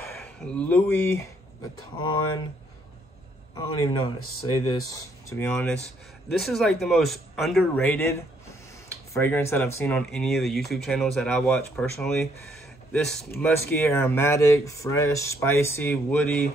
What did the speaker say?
Louis Vuitton. I don't even know how to say this, to be honest. This is like the most underrated fragrance that I've seen on any of the YouTube channels that I watch personally. This musky, aromatic, fresh, spicy, woody.